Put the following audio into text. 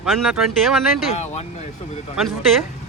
120, 190, 150.